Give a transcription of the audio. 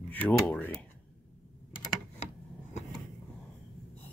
Jewelry.